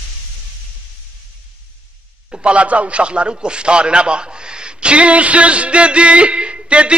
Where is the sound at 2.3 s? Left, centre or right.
Right.